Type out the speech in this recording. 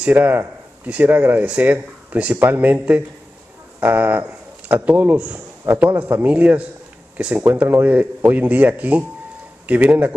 Quisiera agradecer principalmente a todas las familias que se encuentran hoy en día aquí, que vienen a